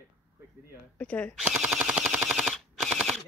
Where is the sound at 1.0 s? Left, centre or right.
Centre.